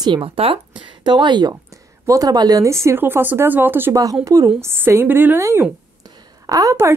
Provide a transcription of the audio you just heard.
Cima, tá? Então, aí, ó, vou trabalhando em círculo, faço 10 voltas de barra 1 por 1, sem brilho nenhum. A partir